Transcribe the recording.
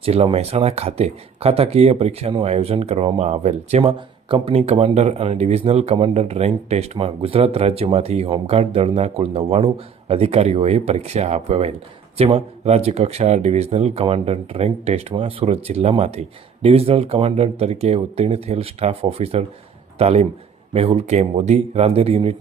જિલ્લા મહેસાણા ખાતે ખાતાકીય પરીક્ષાનું આયોજન કરવામાં આવેલ, જેમાં કંપની કમાન્ડર અને divisional commander rank ટેસ્ટમાં ગુજરાત રાજ્યમાંથી હોમગાર્ડ દળના કુલ 99 અધિકારીઓએ પરીક્ષા આપેલ, જેમાં રાજ્યકક્ષા divisional commandant rank ટેસ્ટમાં સુરત જિલ્લામાંથી ડિવિઝનલ કમાન્ડન્ટ તરીકે ઉત્તીર્ણ થયેલ સ્ટાફ ઓફિસર તાલીમ મેહુલ કે મોદી, રાંદેર યુનિટ.